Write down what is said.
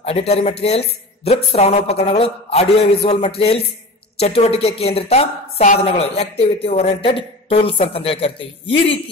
Auditory materials, ದೃಕ್ ಶ್ರವಣೋಪಕರಣಗಳು, audio visual materials, ಚಟುವಟಿಕೆ ಕೇಂದ್ರಿತ ಸಾಧನಗಳು, activity oriented tools ಅಂತ ಹೇಳಿ ಕರಿತೀವಿ. ಈ ರೀತಿ.